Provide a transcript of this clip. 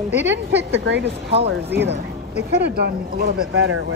They didn't pick the greatest colors either. They could have done a little bit better.